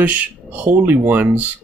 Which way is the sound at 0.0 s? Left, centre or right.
Right.